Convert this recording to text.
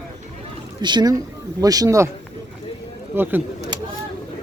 İşinin başında. Bakın.